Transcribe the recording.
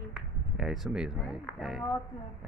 É isso mesmo. Né? Então, ótimo.